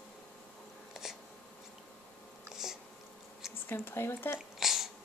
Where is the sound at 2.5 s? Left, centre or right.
Centre.